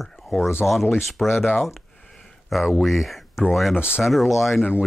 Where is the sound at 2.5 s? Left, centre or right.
Centre.